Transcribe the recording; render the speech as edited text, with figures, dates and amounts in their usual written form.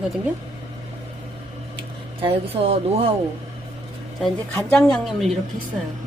거든요. 자, 여기서 노하우. 자, 이제 간장 양념을 이렇게 했어요.